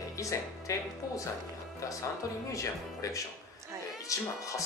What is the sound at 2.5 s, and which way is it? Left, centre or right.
Speech, left.